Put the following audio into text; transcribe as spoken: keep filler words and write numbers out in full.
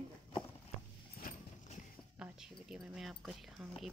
आज की वीडियो में मैं आपको दिखाऊंगी।